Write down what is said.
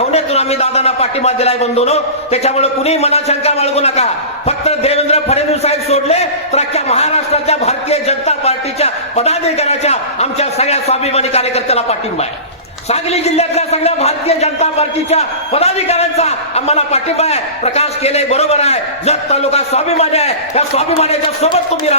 भावनेतून आम्ही दादांना पाठिंबा दिलाय बंधूनो. त्याच्यामुळे कुणी मनात शंका बाळगू नका. फक्त देवेंद्र फडणवीस साहेब सोडले तर अख्ख्या महाराष्ट्राच्या भारतीय जनता पार्टीच्या पदाधिकाऱ्याच्या, आमच्या सगळ्या स्वाभिमानी कार्यकर्त्याला पाठिंबा आहे. सांगली जिल्ह्यातल्या सगळ्या भारतीय जनता पार्टीच्या पदाधिकाऱ्यांचा आम्हाला पाठिंबा आहे. प्रकाश केले बरोबर आहे. जत तालुका स्वाभिमानी आहे. त्या स्वाभिमानाच्या सोबत तुम्ही.